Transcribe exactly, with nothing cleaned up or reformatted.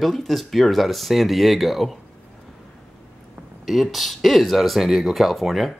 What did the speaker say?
Believe this beer is out of San Diego. It is out of San Diego, California.